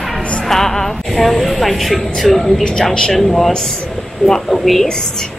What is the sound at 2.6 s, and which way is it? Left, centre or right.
A woman's voice, centre.